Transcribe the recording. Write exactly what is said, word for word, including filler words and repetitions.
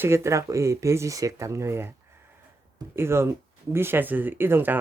시겠더라고. 이 베이지색 담요에 이거 미샤즈 이동장.